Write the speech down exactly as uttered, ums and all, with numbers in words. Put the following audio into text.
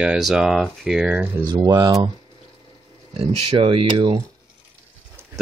Guys off here as well and show you.